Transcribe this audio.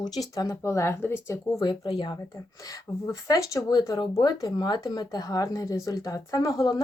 Рішучість та наполегливість, яку ви проявите. Все, що будете робити, матимете гарний результат. Саме головне.